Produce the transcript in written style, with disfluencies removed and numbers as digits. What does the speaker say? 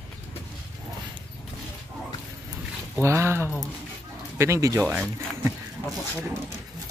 Wow! Pwedeng videoan. Opo, pwede po.